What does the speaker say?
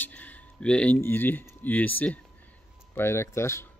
Ve en iri üyesi Bayraktar.